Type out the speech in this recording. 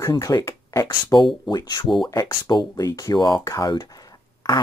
Can click export, which will export the QR code.